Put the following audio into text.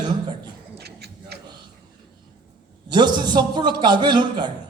लिहून काढली, व्यवस्थित संपूर्ण काव्य लिहून काढलं.